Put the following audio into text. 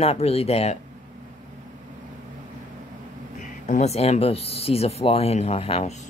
Not really there. Unless Amber sees a fly in her house.